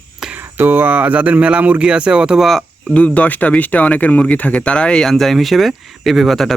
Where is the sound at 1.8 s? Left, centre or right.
Centre.